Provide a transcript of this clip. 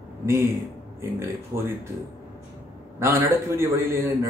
நீ எங்களை போதித்து நாங்கள் நடக்க வேண்டிய வழியிலே எங்களை.